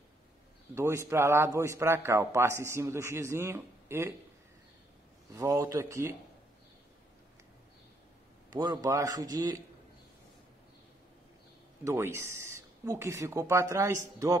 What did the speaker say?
Dois para lá, dois para cá. Eu passo em cima do xizinho e volto aqui por baixo de dois. O que ficou para trás, dou a